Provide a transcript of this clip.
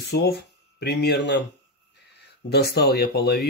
Часов примерно. Достал я половину.